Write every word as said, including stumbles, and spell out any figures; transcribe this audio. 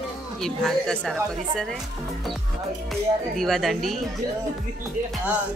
ये बाहर का सारा परिसर है, दीवा दांडी।